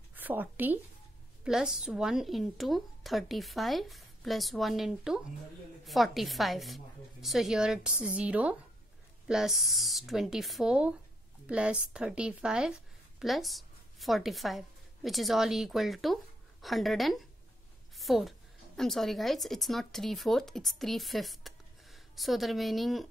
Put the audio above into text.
40 plus 1 into 35 plus 1 into 45. So here it's 0 plus 24 plus 35 plus 45, which is all equal to 104. I'm sorry guys, it's not 3/4, it's 3/5. So the remaining